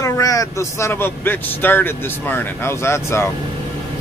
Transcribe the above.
Red, the son of a bitch started this morning. How's that sound?